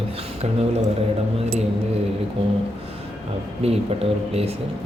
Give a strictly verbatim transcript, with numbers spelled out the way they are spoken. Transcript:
கனவுல வர இடம் மாதிரி வந்து இருக்கும். அப்படிப்பட்ட ஒரு ப்ளேஸு.